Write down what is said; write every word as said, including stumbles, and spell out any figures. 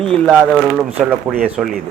இல்லாதவர்களும் சொல்லக்கூடிய சொல் இது.